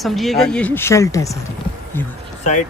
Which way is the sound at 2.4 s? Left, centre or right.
Left.